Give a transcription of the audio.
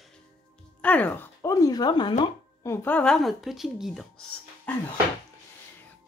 Alors, on y va maintenant. On va avoir notre petite guidance. Alors,